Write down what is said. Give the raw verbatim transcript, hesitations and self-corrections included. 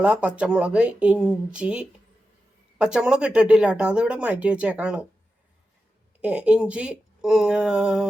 പച്ചമുളക്, ഇഞ്ചി, പച്ചമുളക് ഇട്ടിട്ടില്ല കേട്ടോ, അതിവിടെ മാറ്റി വെച്ചേക്കാണ്. ഇഞ്ചി.